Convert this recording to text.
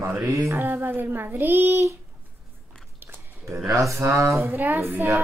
Madrid. Alaba del Madrid. Pedraza. Pedraza.